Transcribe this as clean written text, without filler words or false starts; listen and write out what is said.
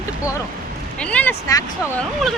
போகிறோம். என்னென்ன ஸ்நாக்ஸ் வாங்குறோம் உங்களுக்கு.